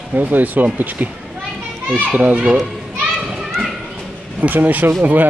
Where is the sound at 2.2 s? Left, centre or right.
Right.